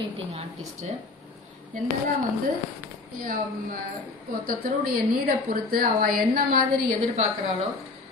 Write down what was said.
Painting artist எந்தெல்லாம் வந்து ஒருத்தருடைய நீடை பொறுத்து அவள் என்ன மாதிரி எதிர்பார்க்குறாளோ.